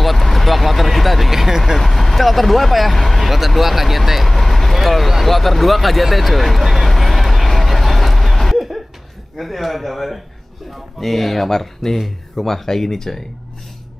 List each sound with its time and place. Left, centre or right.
0.0 s a sound: centre
1.3 s vehicle: centre
1.8 s speech: centre
4.3 s vehicle: centre
4.8 s speech: centre
6.9 s vehicle: centre
9.4 s speech: centre